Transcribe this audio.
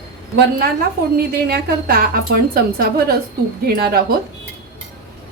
वरणाला फोडणी देण्याकरता आपण चमचाभरच तूप घेणार आहोत.